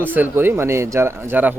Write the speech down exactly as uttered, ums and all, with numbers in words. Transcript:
Sell করি, মানে যারা যারা।